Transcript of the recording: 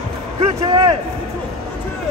그렇지.